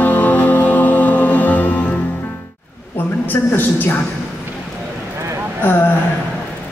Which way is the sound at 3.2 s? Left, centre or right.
Left.